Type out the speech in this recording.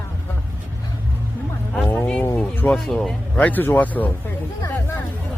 오, 좋았어. 라이트 좋았어.